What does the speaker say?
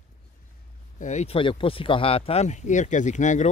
Itt vagyok Poszika hátán, érkezik Negro.